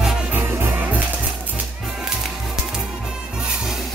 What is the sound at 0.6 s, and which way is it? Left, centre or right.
Music, right.